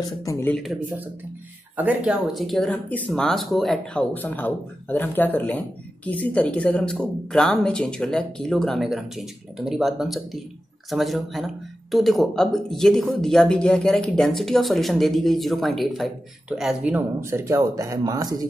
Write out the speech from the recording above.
सकते हैं, मिलीलीटर भी कर सकते हैं। अगर क्या हो कि अगर हम इस मास को eight how somehow अगर हम क्या कर लें, किसी तरीके से अगर हम इसको ग्राम में चेंज कर लें या किलोग्राम में अगर हम चेंज कर लें, तो मेरी बात बन सकती है, समझ रहे हो, है ना। तो देखो अब ये देखो दिया भी गया, कह रहा है कि density of solution दे दी गई 0.85। तो as we know sir क्या होता है, मास is.